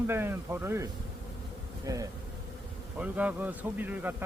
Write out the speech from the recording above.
다니는 벌을, 예, 벌과 그 소비를 갖다.